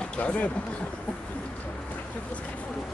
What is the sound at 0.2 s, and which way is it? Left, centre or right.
Speech, left.